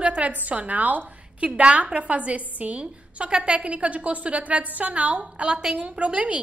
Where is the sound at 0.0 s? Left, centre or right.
Right.